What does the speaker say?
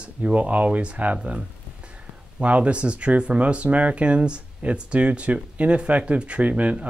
You will always have them. While this is true for most Americans, it's due to ineffective treatment.